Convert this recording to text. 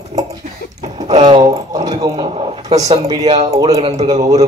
வந்திருக்கும் press and media ஊடக நண்பர்கள் ஒவ்வொரு.